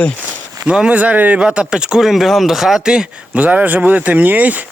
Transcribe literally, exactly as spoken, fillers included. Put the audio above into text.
Ну, а ми зараз, ребята, печкуримо бігом до хати, бо зараз вже буде темніть.